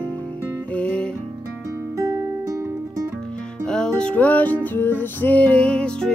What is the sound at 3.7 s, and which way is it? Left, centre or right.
Music, centre.